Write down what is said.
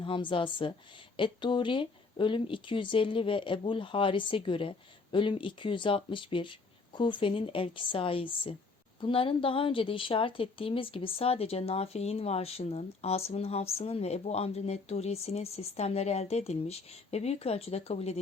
Hamza'sı, Edduri ölüm 250 ve Ebul Haris'e göre ölüm 261, Kufe'nin El-Kisaisi. Bunların daha önce de işaret ettiğimiz gibi sadece Nafi'in Varşı'nın, Asım'ın Hafs'ının ve Ebu Amr'ın Edduri'sinin sistemleri elde edilmiş ve büyük ölçüde kabul edilmiş.